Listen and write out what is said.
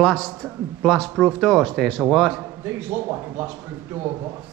Blast-proof doors, this or what? These look like a blast-proof door, but I